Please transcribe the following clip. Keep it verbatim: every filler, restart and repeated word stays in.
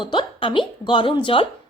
মতন আমি গরম জল।